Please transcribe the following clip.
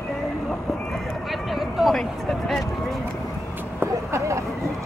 Point to that ridge.